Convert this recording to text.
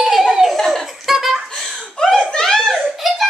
What is that? It's